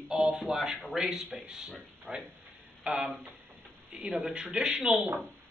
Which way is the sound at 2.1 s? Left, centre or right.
Right.